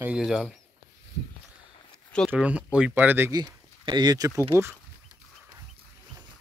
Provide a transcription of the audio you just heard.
এই যে জাল। চলুন ওই পারে দেখি। এই হচ্ছে পুকুর।